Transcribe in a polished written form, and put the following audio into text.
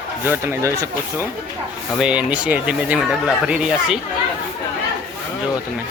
જો તમે જોઈ શકો છો, હવે નીચે ધીમે ધીમે ડગલા ભરી રહ્યા છે. જો તમે.